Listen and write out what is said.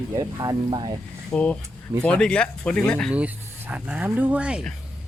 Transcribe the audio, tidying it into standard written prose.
เดี๋ยวพันไป โอ้ มี ฝนอีกแล้วฝนอีกแล้ว มีสระน้ำด้วย